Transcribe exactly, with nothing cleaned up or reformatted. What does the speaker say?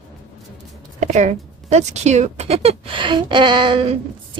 There. That's cute. And let's see.